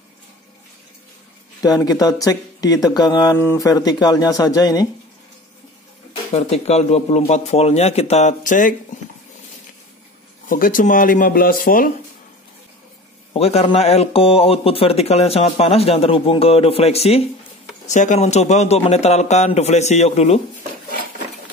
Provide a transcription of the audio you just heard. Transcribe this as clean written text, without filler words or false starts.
Dan kita cek di tegangan vertikalnya saja ini. Vertikal 24 voltnya kita cek. Oke, cuma 15 volt. Oke, karena elko output vertikalnya sangat panas dan terhubung ke defleksi, saya akan mencoba untuk menetralkan defleksi yoke dulu.